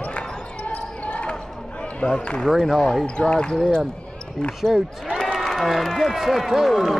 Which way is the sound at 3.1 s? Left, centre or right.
Left.